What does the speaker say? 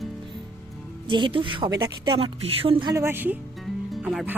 যেহেতু সবেদা খেতে আমার ভীষণ ভালোবাসি, আমার।